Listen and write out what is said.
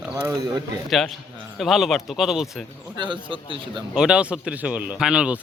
আমার ওইটা। এটা ভালো পারতো। কত বলছে? ওটা 36 দাম। ওটাও 36 বললো। ফাইনাল বলছে।